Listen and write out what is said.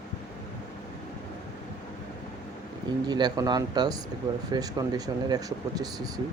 Engine এখন untouch, একবারে fresh কন্ডিশনের, 125 সিসি।